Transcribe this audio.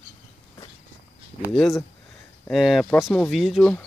Beleza? Próximo vídeo.